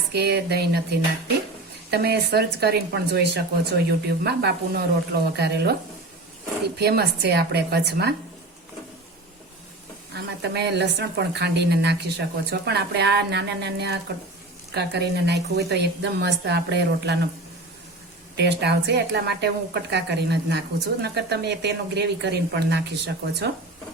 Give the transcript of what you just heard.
કે દહીં નથી નાખતી. તમે સર્ચ કરીને પણ જોઈ શકો છો યુટ્યુબમાં, બાપુનો રોટલો વઘારેલો, એ ફેમસ છે આપણે કચ્છમાં. આમાં તમે લસણ પણ ખાંડીને નાખી શકો છો, પણ આપણે આ નાના નાના કટકા કરીને નાખ્યું હોય તો એકદમ મસ્ત આપણે રોટલાનો ટેસ્ટ આવશે. એટલા માટે હું કટકા કરીને જ નાખું છું, નકર તમે તેનું ગ્રેવી કરીને પણ નાખી શકો છો.